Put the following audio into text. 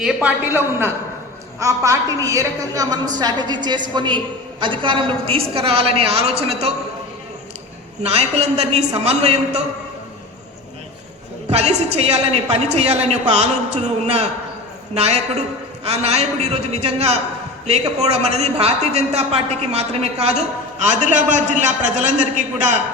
ఏ పార్టీలో ఉన్నా ఆ పార్టీని ఏ రకంగా మనం స్ట్రాటజీ చేసుకొని అధికారంలోకి తీసుకురావాలనే ఆలోచనతో నాయకులందరినీ సమన్వయంతో కలిసి చేయాలని, పని చేయాలని ఒక ఆలోచన ఉన్న నాయకుడు. ఆ నాయకుడు ఈరోజు నిజంగా లేకపోవడం అనేది భారతీయ జనతా పార్టీకి మాత్రమే కాదు, ఆదిలాబాద్ జిల్లా ప్రజలందరికీ కూడా.